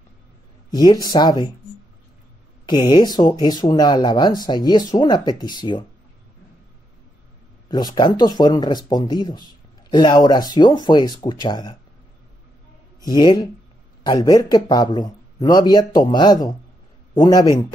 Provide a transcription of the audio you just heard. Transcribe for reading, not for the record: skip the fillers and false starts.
Y él sabe que eso es una alabanza y es una petición. Los cantos fueron respondidos, la oración fue escuchada. Y él, al ver que Pablo no había tomado una ventaja,